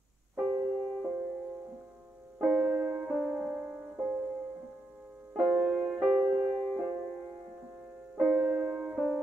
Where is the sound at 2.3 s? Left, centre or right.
Centre.